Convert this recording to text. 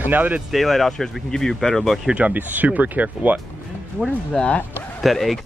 Now that it's daylight out here, we can give you a better look. Here, John, be super careful. What? What is that? That egg